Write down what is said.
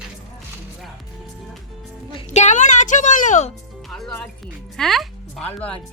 কেমন আছো বলো? ভালো আছি। হ্যাঁ, ভালো আছি।